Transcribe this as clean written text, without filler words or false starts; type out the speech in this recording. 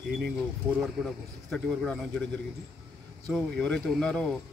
Evening 4 వరకు కూడా, 6:30 వరకు కూడా అనౌన్స్ చేయడం జరిగింది. సో ఎవరైతే ఉన్నారో